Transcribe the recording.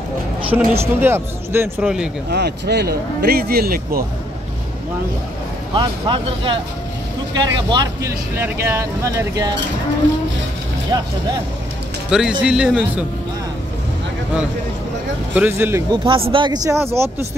Shuni nechi pul deyapsiz? Juda ham chiroyli ekan. Ha, chiroyli. 150 bu. Hozirgi ko'pkarga borib kelishlarga, nimalarga yaxshida. 150 ming so'm. Mana. 150. Bu pastidagichi hozir otni.